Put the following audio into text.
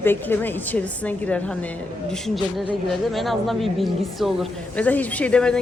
Bekleme içerisine girer, hani düşüncelere girer, değil mi? En azından bir bilgisi olur. Mesela hiçbir şey demeden.